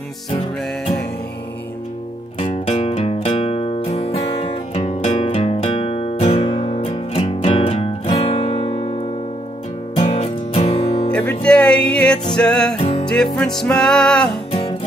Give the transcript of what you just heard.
Sarain. Every day it's a different smile.